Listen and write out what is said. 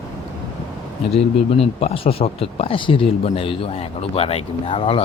Reel bill બનાવીને પાછો શોખ તો પાછી રીલ બનાવી. જો અહીંયા આગળ ઊભા રાખી મેં, હાલો હાલો.